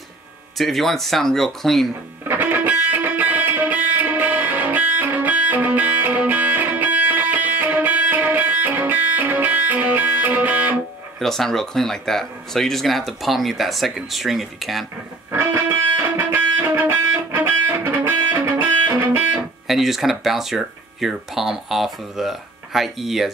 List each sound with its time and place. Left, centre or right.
0.6 s speech: centre
2.2 s music: right
11.1 s speech: centre
16.2 s music: right
19.7 s speech: centre